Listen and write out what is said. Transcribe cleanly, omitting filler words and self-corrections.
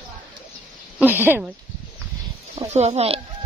ແມ່ນບໍ່ ໝາກຖົ່ວຫ້ອຍ.